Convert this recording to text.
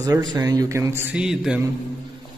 Results हैं, you can see them.